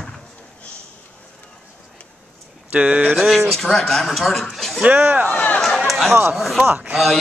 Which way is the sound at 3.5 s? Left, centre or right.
Centre.